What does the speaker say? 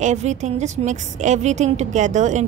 Everything, just mix everything together.